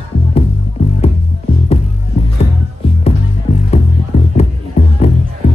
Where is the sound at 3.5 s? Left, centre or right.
Left.